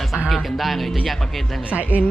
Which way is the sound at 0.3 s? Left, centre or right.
Centre.